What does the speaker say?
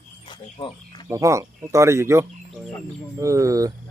หมองห้อง หมองห้องต้องต่อได้อีกอยู่ เออ